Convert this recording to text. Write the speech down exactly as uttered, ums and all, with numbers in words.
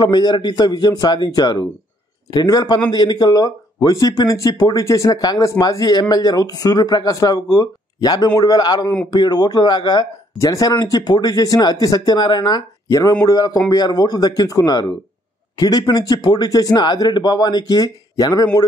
మెజారిటీతో విజయం సాధించారు. రెండు వేల పంతొమ్మిది ఎన్నికల్లో వైసీపీ నుంచి పోటీ చేసిన కాంగ్రెస్ మాజీ ఎమ్మెల్యే రౌతు సూర్యప్రకాశ్రావుకు యాభై మూడు వేల ఆరు వందల ముప్పై ఏడు ఓట్లు రాగా జనసేన నుంచి పోటీ చేసిన అత్తి సత్యనారాయణ ఇరవై మూడు వేల తొంభై ఆరు ఓట్లు దక్కించుకున్నారు. టీడీపీ నుంచి పోటీ చేసిన ఆదిరెడ్డి భవానీకి ఎనభై మూడు.